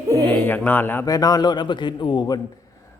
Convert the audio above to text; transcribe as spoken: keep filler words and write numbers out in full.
เอ้ยอยากนอนแล้วไปนอนรถเอาไปคืนอู่บน